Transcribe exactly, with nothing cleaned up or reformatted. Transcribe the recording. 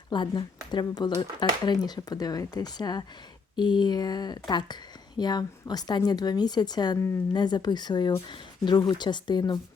Ладно, треба було так раніше подивитися. І так, я останні два місяці не записую другу частину.